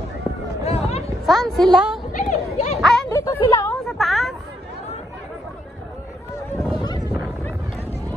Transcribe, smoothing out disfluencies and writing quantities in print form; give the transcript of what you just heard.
Saan sila? Ay, andito sila oh, sa taas.